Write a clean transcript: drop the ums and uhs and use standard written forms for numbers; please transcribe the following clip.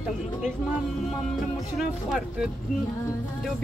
Deci m-am emoționat foarte. De